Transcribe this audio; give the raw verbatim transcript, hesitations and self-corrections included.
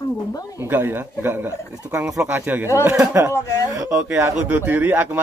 Gombal nih. Enggak ya, enggak enggak. Itu kan ngevlog aja, guys. Oh, vlog ya. Oke, aku undur diri, aku.